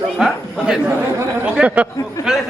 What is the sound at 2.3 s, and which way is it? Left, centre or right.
Speech, centre.